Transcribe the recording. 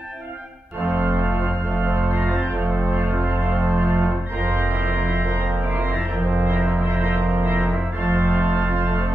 (no speech)